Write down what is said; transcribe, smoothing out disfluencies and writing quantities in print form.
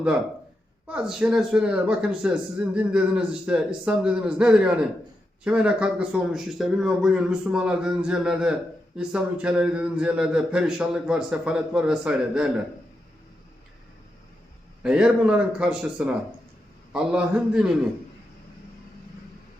Bazı şeyler söylerler. Bakın işte sizin din dediniz, işte İslam dediniz nedir yani? Kime ne katkısı olmuş işte bilmiyorum, bugün Müslümanlar dediğiniz yerlerde, İslam ülkeleri dediğiniz yerlerde perişanlık var, sefalet var vesaire derler. Eğer bunların karşısına Allah'ın dinini